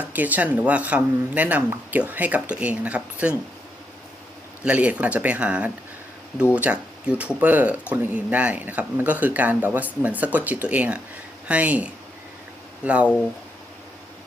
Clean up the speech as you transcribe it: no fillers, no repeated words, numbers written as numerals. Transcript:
Suggestion หรือว่าคำแนะนำเกี่ยวให้กับตัวเองนะครับ ซึ่ง รายละเอียดคุณอาจจะไปหา ดูจากยูทูบเบอร์คนอื่นๆได้นะครับ มันก็คือการแบบว่าเหมือนสะกดจิตตัวเองอะให้ เรา